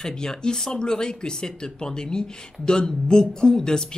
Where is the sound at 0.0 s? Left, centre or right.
Centre.